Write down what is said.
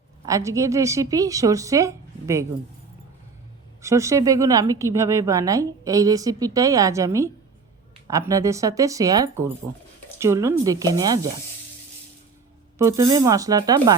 আজকের রেসিপি সর্ষে বেগুন। সর্ষে বেগুন আমি কিভাবে বানাই এই রেসিপিটাই আজ আমি আপনাদের সাথে শেয়ার করব। চলুন দেখে নেওয়া যাক। প্রথমে মশলাটা।